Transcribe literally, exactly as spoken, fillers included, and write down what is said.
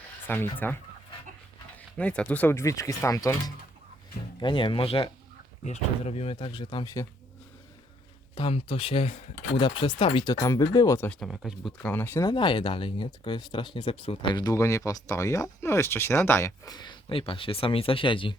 Samica. No i co, tu są drzwiczki stamtąd. Ja nie wiem, może jeszcze zrobimy tak, że tam się... Tam to się uda przestawić, to tam by było coś tam, jakaś budka, ona się nadaje dalej, nie? Tylko jest strasznie zepsuta, już długo nie postoi, ale no jeszcze się nadaje. No i patrzcie, samica siedzi.